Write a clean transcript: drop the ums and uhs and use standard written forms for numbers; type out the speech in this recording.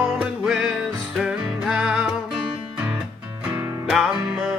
In Western town. Not much.